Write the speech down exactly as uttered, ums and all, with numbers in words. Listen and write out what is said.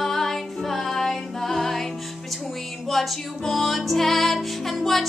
Fine, fine line between what you wanted and what